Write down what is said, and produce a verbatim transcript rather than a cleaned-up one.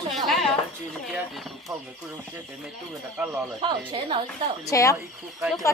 Chế.